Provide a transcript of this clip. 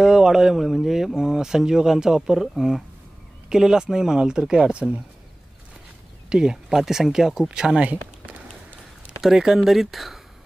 वाढवल्यामुळे म्हणजे संजीवकांचा वापर केलेलाच नाही म्हणाल तर काही अडचण नाही. ठीक आहे, पाती संख्या खूप छान आहे. तर एकंदरीत.